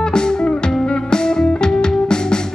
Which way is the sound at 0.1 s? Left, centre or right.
Left.